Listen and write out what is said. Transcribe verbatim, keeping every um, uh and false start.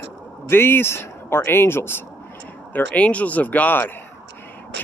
These are angels. They're angels of God.